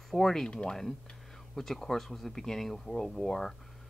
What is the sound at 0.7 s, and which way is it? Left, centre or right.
Speech, centre.